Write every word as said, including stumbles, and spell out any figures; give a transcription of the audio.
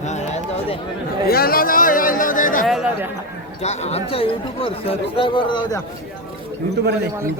यायला जाऊ, यायला जाऊ द्या. आमच्या युट्यूबवर सबस्क्रायबर जाऊ द्या. युट्यूबर.